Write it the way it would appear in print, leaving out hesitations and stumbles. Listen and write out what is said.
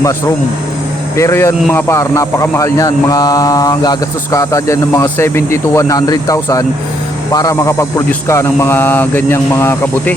Mushroom. Pero yan mga par, napakamahal niyan. Mga gagastos ka ata dyan ng mga 70 to 100,000 para makapag-produce ka ng mga ganyang mga kabuti.